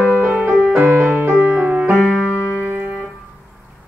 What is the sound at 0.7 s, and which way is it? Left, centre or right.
Music, right.